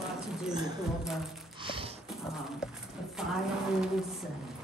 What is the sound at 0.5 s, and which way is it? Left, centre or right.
Speech, centre.